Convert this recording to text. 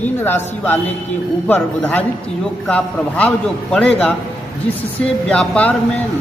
mean राशि वाले के ऊपर बुधादित्य योग का प्रभाव जो पड़ेगा, जिससे व्यापार में